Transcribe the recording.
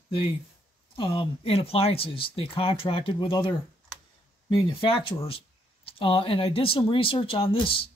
They, in appliances, they contracted with other manufacturers. And I did some research on this.